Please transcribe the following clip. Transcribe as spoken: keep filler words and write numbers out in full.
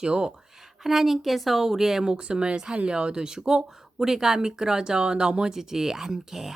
하나님께서 우리의 목숨을 살려두시고 우리가 미끄러져 넘어지지 않게.